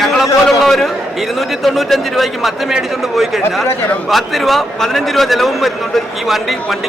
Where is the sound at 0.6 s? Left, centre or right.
Centre.